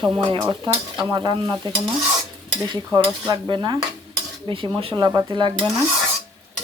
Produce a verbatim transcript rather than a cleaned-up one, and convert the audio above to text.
সময়ে, অর্থাৎ আমার রান্নাতে কোনো বেশি খরচ লাগবে না, বেশি মশলাপাতি লাগবে না।